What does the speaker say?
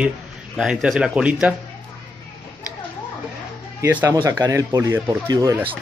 La gente hace la colita. Y estamos acá en el Polideportivo de la